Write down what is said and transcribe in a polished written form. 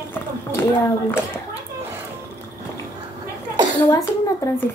¿Qué hago? Bueno, voy a hacer una transición.